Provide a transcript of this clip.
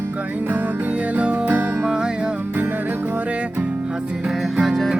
কাই নবী এলো মায়া মিনার ঘরে, হাসিলে হাজার।